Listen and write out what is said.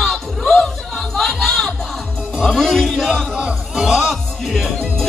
Кружевом богата. А мы, ребята, хвацкие.